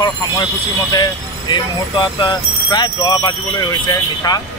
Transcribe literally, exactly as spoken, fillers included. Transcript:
সময়সূচী মতে এই মুহূৰ্তত প্ৰায় দহ বাজিবলৈ হৈছে নিশা।